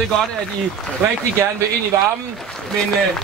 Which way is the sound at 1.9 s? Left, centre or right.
Right.